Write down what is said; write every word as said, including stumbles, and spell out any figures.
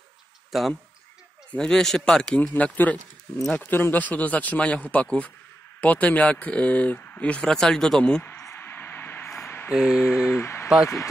Tam znajduje się parking, na, który, na którym doszło do zatrzymania chłopaków. Potem jak y, już wracali do domu, y,